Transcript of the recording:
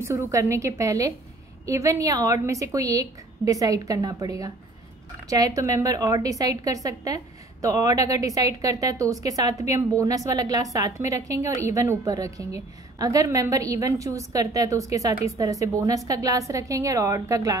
शुरू करने के पहले इवन या ऑड में से कोई एक डिसाइड करना पड़ेगा। चाहे तो member odd decide कर सकता है, तो ऑड अगर डिसाइड करता है तो उसके साथ भी हम बोनस वाला ग्लास साथ में रखेंगे और इवन ऊपर रखेंगे। अगर member even choose करता है तो उसके साथ इस तरह से बोनस का ग्लास रखेंगे और ऑड का ग्लास।